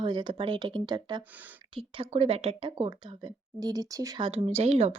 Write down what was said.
হয়ে যেতে পারে। এটা কিন্তু একটা ঠিকঠাক করে ব্যাটারটা করতে হবে। দিয়ে দিচ্ছি স্বাদ অনুযায়ী লবণ।